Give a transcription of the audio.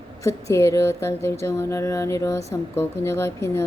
푸티엘의 딸들 중 하나를 아내로 삼고 그녀가